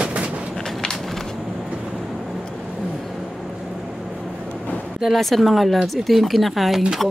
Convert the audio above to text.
Dalasan mga loves, ito yung kinakain ko.